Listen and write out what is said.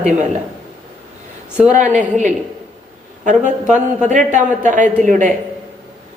സാധ്യമല്ല. സൂറ നഹ്ലിൽ 18-ാമത്തെ ആയത്തിലൂടെ.